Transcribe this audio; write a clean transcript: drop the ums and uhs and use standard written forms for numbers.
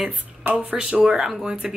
Oh, for sure, I'm going to be